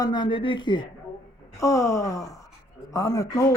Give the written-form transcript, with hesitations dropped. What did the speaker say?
Dedi ki, aa Ahmet ne oldu?